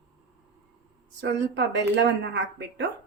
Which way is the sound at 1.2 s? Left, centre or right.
Right.